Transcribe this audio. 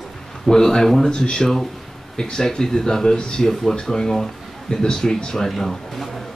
Well, I wanted to show exactly the diversity of what's going on in the streets right now.